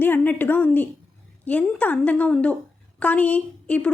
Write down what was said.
అన్నట్టుగా ఉంది. ఎంత అందంగా ఉందో. కానీ ఇప్పుడు.